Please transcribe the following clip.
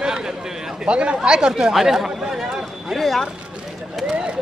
बघ ना काय करतोय. अरे. अरे यार.